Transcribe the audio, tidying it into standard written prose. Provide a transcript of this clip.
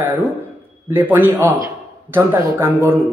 पनि जनताको काम गर्नु।